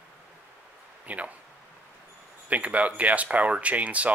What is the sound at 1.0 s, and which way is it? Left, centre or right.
Speech, centre.